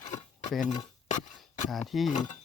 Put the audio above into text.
เป็น สถานที่